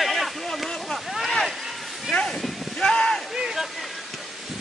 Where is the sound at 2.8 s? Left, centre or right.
Centre.